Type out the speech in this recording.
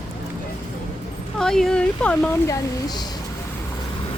Hayır, parmağım gelmiş.